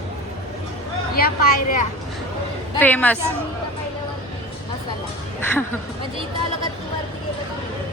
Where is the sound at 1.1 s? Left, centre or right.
Left.